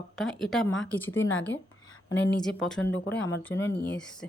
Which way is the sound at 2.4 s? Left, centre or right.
Centre.